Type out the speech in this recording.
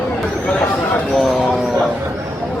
와.